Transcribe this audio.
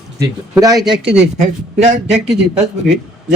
জি। প্রায় দেখতেছি ফেসবুকে।